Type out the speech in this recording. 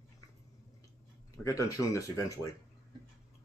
I get done chewing this eventually.